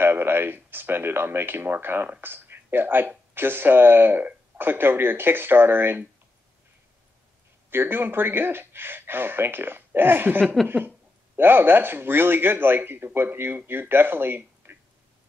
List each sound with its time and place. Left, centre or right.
0.0 s speech: right
7.7 s speech: right
10.4 s a sound: centre
11.3 s speech: right